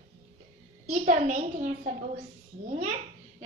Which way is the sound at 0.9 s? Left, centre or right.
Right.